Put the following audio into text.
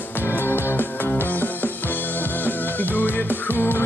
Doe je het goed.